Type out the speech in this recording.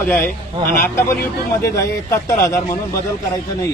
आहे आणि आता पण युट्यूब मध्ये आहे 71,000, म्हणून बदल करायचा नाही.